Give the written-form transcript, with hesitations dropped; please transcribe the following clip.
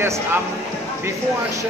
Yes, before actually.